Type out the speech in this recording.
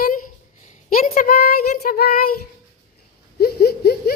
เย็นสบาย เย็นสบาย